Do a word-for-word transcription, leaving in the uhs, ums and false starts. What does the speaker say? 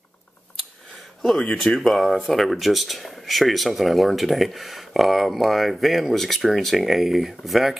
Hello YouTube, uh, I thought I would just show you something I learned today. Uh, my van was experiencing a vacuum.